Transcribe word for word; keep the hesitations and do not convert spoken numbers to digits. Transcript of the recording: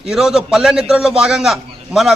ఈరోజు పల్లె నిద్రలో భాగంగా మన.